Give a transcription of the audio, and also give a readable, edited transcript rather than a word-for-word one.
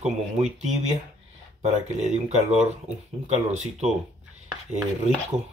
Como muy tibia, para que le dé un calor, un calorcito rico.